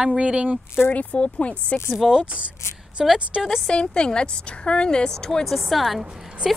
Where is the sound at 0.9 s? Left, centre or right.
Left.